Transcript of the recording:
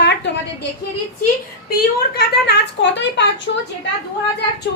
তোমাদের দেখিয়ে দিচ্ছি পিওর কাতান আজ কতই পাচ্ছ, যেটা 2000।